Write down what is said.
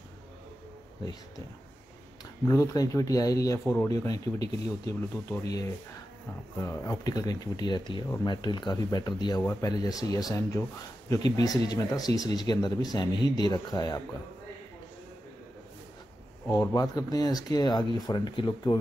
देख सकते हैं। ब्लूटूथ कनेक्टिविटी आ रही है, for audio connectivity के लिए होती है ब्लूटूथ, और ये आपका ऑप्टिकल कनेक्टिविटी रहती है। और मटेरियल काफ़ी बेटर दिया हुआ है, पहले जैसे ही सेम जो कि बी सीरीज में था, सी सीरीज के अंदर भी सेम ही दे रखा है आपका। और बात करते हैं इसके आगे फ्रंट की लुक।